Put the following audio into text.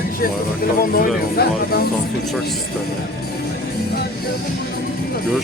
Bayraktar Kızılelma Muharip İnsansız Uçak Sistemi. Görüş.